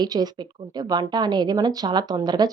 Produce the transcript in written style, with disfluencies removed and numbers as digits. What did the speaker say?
చేసి పెట్టుకుంటే వంట అనేది మనం చాలా తొందరగా.